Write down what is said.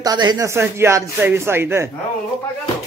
Tá nessas diárias de serviço aí, né? Não, não vou pagar não.